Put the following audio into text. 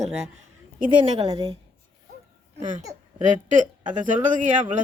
சொல்கிற? இது என்ன கலரு? ஆ, ரெட்டு. அதை சொல்கிறதுக்கு ஏன் இவ்வளோ?